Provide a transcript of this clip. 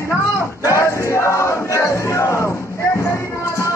Jai Shri Ram, Jai Shri Ram.